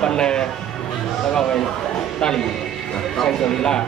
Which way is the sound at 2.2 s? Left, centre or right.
Centre.